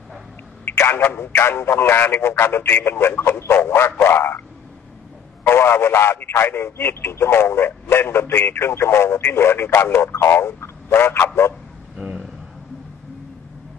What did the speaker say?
การทำงานในวงการดนตรีมันเหมือนขนส่งมากกว่า เพราะว่าเวลาที่ใช้ใน 24 ชั่วโมงเนี่ยเล่นดนตรีครึ่งชั่วโมงที่เหลือคือการโหลดของแล้วก็ขับรถ อืม